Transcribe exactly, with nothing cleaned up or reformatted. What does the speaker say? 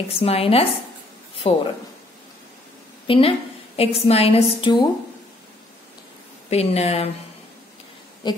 X minus four, പിന്നെ X minus two, പിന്നെ.